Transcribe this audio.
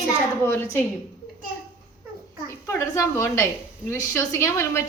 അതുപോലെ ചെയ്യും. ഇപ്പൊ ഒരു സംഭവം ഉണ്ടായി, വിശ്വസിക്കാൻ പോലും പറ്റില്ല.